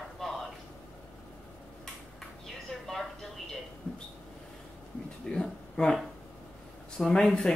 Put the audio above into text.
Logged. User mark deleted. Oops. Need to do that. Right. So the main thing.